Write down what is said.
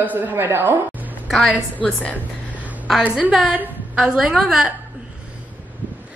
Most of the time I don't. Guys, listen. I was in bed. I was laying on bed.